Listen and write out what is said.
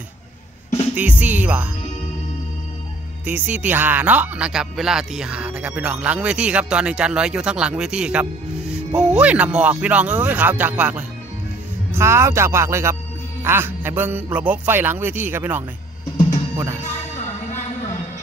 ตี 4 บ่ ตี 4 ตี 5 เนาะนะครับ เวลาตี 5 นะครับพี่น้อง หลังเวทีครับ ตอนนี้จารย์หลอยอยู่ทางหลังเวทีครับ โอ้ย น้ำหมอกพี่น้องเอ้ย ขาวจากปากเลย ขาวจากปากเลยครับ อ่ะ ให้เบิ่งระบบไฟหลังเวทีครับพี่น้องนี่ พู้นน่ะ